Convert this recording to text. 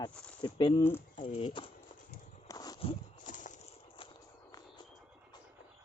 อาจจะเป็นไอ้